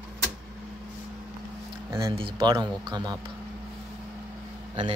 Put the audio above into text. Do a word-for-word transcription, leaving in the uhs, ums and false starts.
And then this button will come up. And then